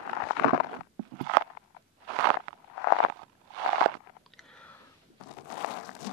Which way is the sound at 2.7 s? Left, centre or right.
Left.